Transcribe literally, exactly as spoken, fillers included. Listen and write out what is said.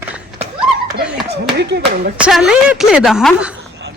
చలియట్లేదా?